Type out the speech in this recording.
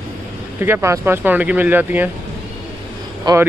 ठीक है, 5-5 पाउंड की मिल जाती हैं। और।